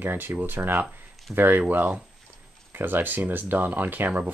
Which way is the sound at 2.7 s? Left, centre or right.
Right.